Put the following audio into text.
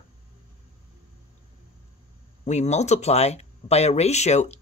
We multiply by a ratio